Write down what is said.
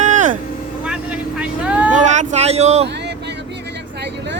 เมื่อวานใส่อยู่ ไปกับพี่ก็ยังใส่อยู่เล